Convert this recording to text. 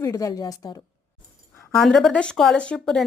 విడుదల చేస్తారు. ఆంధ్రప్రదేశ్ స్కాలర్షిప్.